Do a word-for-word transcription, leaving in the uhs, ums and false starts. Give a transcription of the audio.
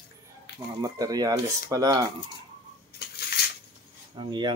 Mga materyales pa lang. Ang iyang.